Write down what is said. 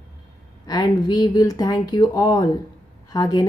And we will thank you all. ಹಾಗೇನೆ.